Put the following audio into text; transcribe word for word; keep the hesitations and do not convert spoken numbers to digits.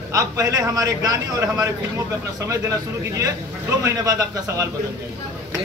आप पहले हमारे गाने और हमारे फिल्मों पे अपना समय देना शुरू कीजिए, दो महीने बाद आपका सवाल बदल जाएगा।